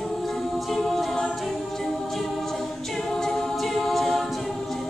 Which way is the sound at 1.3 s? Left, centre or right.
Centre.